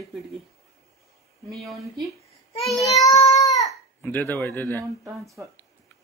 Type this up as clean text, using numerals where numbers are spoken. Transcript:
Liquid की, मियोन की। दे दे भाई, दे दे। Non transfer.